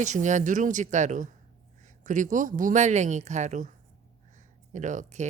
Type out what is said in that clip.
중요한 누룽지 가루, 그리고 무말랭이 가루 이렇게.